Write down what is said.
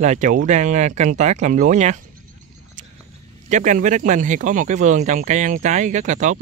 Là chủ đang canh tác làm lúa nha. Giáp ranh với đất mình thì có một cái vườn trồng cây ăn trái rất là tốt.